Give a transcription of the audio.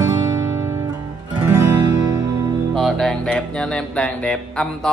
Rồi, đàn đẹp nha anh em, đàn đẹp, âm to.